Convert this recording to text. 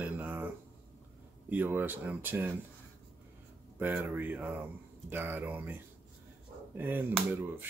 And EOS M10 battery died on me in the middle of